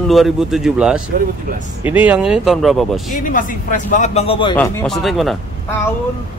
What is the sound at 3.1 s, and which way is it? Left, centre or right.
Speech, left.